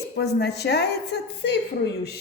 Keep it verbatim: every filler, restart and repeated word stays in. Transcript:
Позначається цифрою.